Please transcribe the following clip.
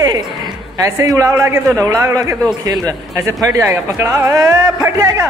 ऐसे ही उड़ा उड़ा के तो ना, उड़ा उड़ा के तो खेल रहा, ऐसे फट जाएगा, पकड़ा, फट जाएगा।